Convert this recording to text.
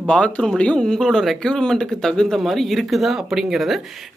பாத்ரூம்லேயும் உங்களோட ரெக்யூர்மெண்ட்டுக்கு தகுந்த மாதிரி இருக்குதா அப்படிங்கிறத.